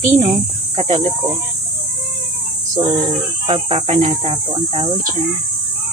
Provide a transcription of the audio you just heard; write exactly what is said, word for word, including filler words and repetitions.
Pilipino, Katoliko. So, pagpapanata po ang tawag dyan.